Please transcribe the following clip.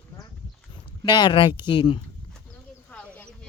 ได้อะไรกิน